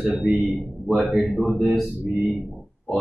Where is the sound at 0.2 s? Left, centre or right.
Centre.